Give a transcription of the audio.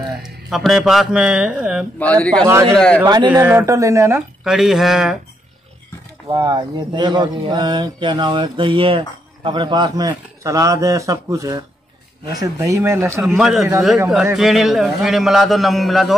अपने पास में बाजरे की पानी में लोटो लेना है ना, कड़ी है। वाह, ये दही देखो क्या नाम है, दही है अपने पास में, सलाद है, सब कुछ है। वैसे दही में लहसुन की चटनी डालने का मजा ही कुछ और होता है ना। चीनी मिला दो, नमक मिला दो।